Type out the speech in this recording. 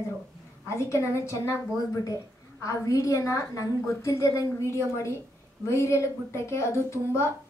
ಅದಕ್ಕೆ ನಾನು ಚೆನ್ನಾಗಿ ಬೋದ್ಬಿಟ್ಟೆ. ಆ ವಿಡಿಯೋನ ನಂಗೆ ಗೊತ್ತಿಲ್ಲದಂಗೆ ವೀಡಿಯೋ ಮಾಡಿ ವೈರಲ್ ಬಿಟ್ಟಕ್ಕೆ ಅದು ತುಂಬ.